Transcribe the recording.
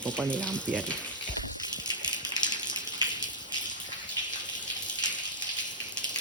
પપ્પાની રામ પ્યારી.